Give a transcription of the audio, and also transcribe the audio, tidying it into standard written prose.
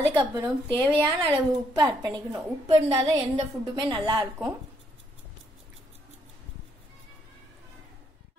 அதுக்கப்புறம் தேவையான அளவு உப்பு ஆட் பண்ணிக்கணும். உப்பு இருந்தால் தான் எந்த ஃபுட்டுமே நல்லாயிருக்கும்.